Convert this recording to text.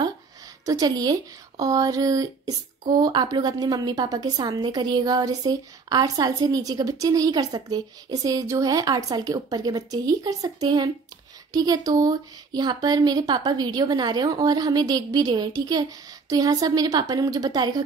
तो चलिए, और इसको आप लोग अपने मम्मी पापा के सामने करिएगा और इसे 8 साल से नीचे के बच्चे नहीं कर सकते, इसे जो है 8 साल के ऊपर के बच्चे ही कर सकते हैं, ठीक है। तो यहाँ पर मेरे पापा वीडियो बना रहे हैं और हमें देख भी रहे हैं, ठीक है। तो यहाँ सब मेरे पापा ने मुझे बता रखा।